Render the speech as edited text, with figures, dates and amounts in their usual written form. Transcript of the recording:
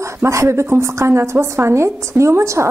مرحبا بكم في قناة وصفة نت. اليوم ان شاء.